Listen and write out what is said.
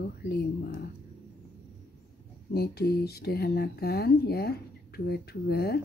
5. Ini disederhanakan ya, 22.